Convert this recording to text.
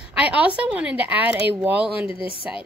I also wanted to add a wall onto this side.